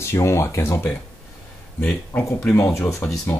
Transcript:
À 15 ampères. Mais en complément du refroidissement